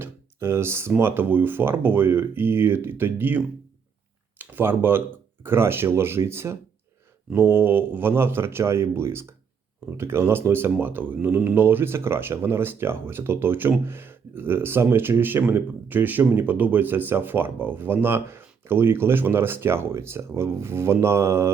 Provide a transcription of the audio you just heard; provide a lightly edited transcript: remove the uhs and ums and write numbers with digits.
З матовою фарбою, і тоді фарба краще ложиться, але вона втрачає блиск. Ну, так, вона становиться матовою. Ну, ложиться краще, вона розтягується. Тобто, в чому саме через що мені подобається ця фарба? Вона, коли її кладеш, вона розтягується. Вона